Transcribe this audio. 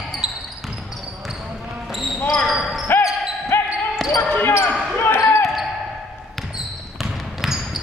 Hey, hey, 1-4, Keon! Go ahead!